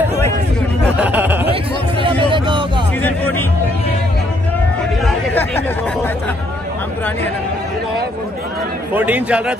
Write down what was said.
Season 14 हम पुराने हैं ना। 14 चल रहा है।